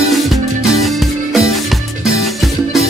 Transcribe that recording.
(no speech)